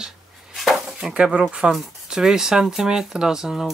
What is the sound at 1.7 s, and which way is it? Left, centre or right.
Speech, centre.